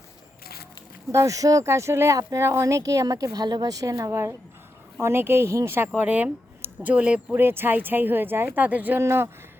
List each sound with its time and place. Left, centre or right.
1.1 s speech: right
6.0 s speech: centre
7.3 s speech: right
9.0 s speech: right